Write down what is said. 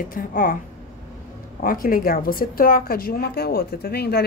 Ó. Ó que legal. Você troca de uma pra outra, tá vendo? Olha.